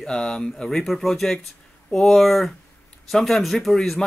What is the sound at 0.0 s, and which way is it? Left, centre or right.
Speech, centre.